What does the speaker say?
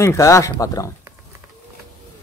Encaixa, patrão.